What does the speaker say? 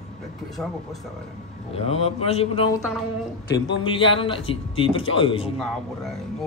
Duit sapa, Bos, tak barang? Ya masih pernah utang nang Dempo miliaran nek dipercaya sih. Ngawur ae.